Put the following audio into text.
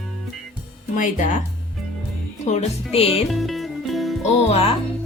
मैदा, थोडंसं तेल, ओवा.